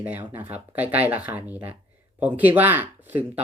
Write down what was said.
แล้วนะครับ ใกล้ๆราคานี้แล้ว ผมคิดว่าซึมต่อ